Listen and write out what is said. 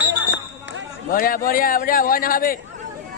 বঢ়িয়া বঢ়িয়া বঢ়িয়া, ভয় নাখাবি।